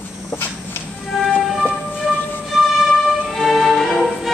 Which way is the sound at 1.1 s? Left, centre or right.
Centre.